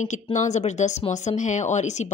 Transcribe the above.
कितना ज़बरदस्त मौसम है और इसी।